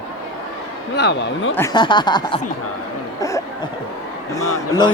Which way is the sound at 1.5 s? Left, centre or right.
Centre.